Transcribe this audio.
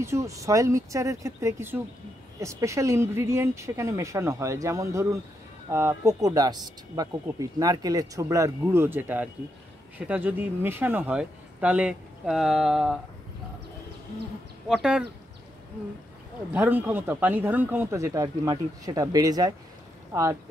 কিছু সয়েল মিক্সচারের ক্ষেত্রে কিছু স্পেশাল ইনগ্রিডিয়েন্ট সেখানে মেশানো হয়, যেমন ধরুন কোকোডাস্ট বা কোকোপিট, নারকেলের ছোবড়ার গুঁড়ো যেটা আর কি, সেটা যদি মেশানো হয় তাহলে ওয়াটার ধারণ ক্ষমতা, পানি ধারণ ক্ষমতা যেটা আর কি মাটির, সেটা বেড়ে যায়। আর